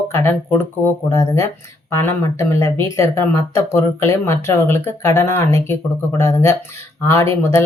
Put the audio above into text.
கடன் கொடுக்கவோ கூடாதுங்க. பணம் மட்டுமில்லை, வீட்டில் இருக்கிற மற்ற பொருட்களையும் மற்றவர்களுக்கு கடனாக அன்னைக்கு கொடுக்கக்கூடாதுங்க. ஆடி முதல்.